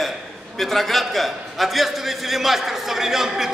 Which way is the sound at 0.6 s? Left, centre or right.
Centre.